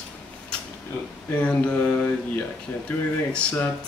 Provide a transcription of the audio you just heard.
And yeah, I can't do anything except.